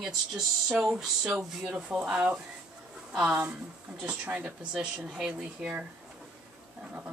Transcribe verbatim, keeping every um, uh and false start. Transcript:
It's just so, so beautiful out. Um, I'm just trying to position Haley here. I don't know if I'm